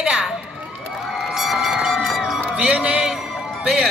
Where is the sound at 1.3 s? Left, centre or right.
Centre.